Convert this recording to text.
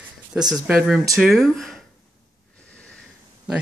This is bedroom 2. Nice.